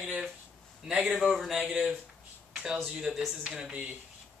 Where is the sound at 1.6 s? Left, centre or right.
Centre.